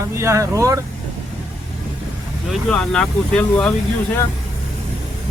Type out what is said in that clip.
આવી આ રોડ જોઈજો, આ નાકું સહેલું આવી ગયું છે.